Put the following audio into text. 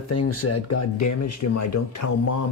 Things that got damaged in my Don't Tell Mom.